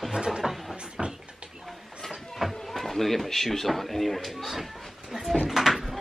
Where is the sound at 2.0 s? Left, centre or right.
Centre.